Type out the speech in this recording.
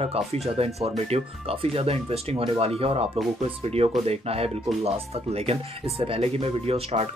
काफ़ी ज़्यादा इन्फॉर्मेटिव, काफ़ी ज़्यादा इंटरेस्टिंग होने वाली है और आप लोगों को इस वीडियो को देखना है बिल्कुल लास्ट तक। लेकिन इससे पहले कि मैं वीडियो स्टार्ट